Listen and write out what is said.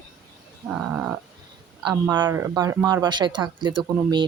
আমার মার বাসায় থাকলে তো কোনো মেয়ে।